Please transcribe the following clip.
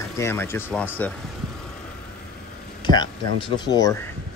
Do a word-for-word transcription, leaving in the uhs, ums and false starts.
Damn, I just lost the cap down to the floor.